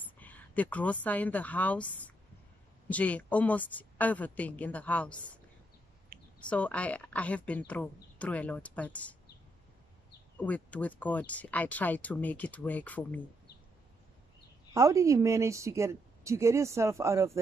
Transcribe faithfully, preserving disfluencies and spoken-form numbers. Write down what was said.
The grocer in the house, nje almost everything in the house. So I, I have been through through a lot, but with with God, I try to make it work for me. How did you manage to get to get yourself out of